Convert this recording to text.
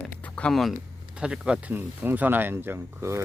툭하면 터질 것 같은 봉선화 연정 그